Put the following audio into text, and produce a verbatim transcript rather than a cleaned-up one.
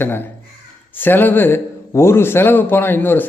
செலவு ஒரு செலவு போனால் இன்னொரு.